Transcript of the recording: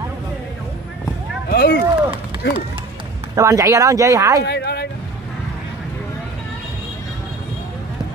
Ừ. Tao anh chạy ra đó anh chi Hải.